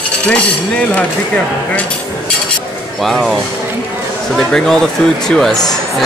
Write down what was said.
Plate is a little hot, be careful, okay? Wow. So they bring all the food to us.